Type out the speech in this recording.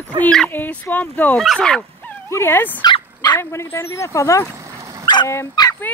Clean a swamp dog. So here he is. Right, I'm going to go down a wee bit further.